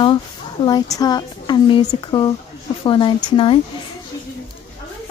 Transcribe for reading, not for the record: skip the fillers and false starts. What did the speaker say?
Elf, Light Up and Musical for $4.99.